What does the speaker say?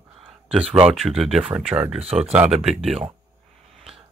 just route you to different chargers, so it's not a big deal.